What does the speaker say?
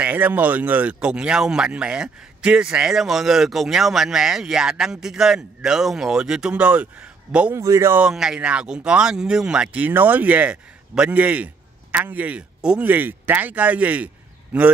Để mọi người cùng nhau mạnh mẽ, chia sẻ để mọi người cùng nhau mạnh mẽ và đăng ký kênh để ủng hộ cho chúng tôi. 4 video ngày nào cũng có, nhưng mà chỉ nói về bệnh gì, ăn gì, uống gì, trái cây gì, người.